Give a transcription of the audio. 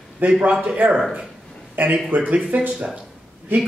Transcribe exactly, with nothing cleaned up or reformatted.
They brought to Eric, and he quickly fixed that. He